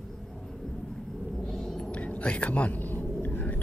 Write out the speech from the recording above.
哎，come on。